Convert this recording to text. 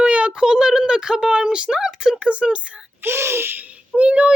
Kolların da kabarmış. Ne yaptın kızım sen? Niloya.